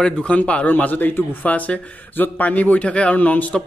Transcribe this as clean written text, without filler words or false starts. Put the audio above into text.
দুখন পাহাৰৰ মাজত এইটো গুফা আছে, য'ত পানী বৈ থাকে আৰু নন ষ্টপ।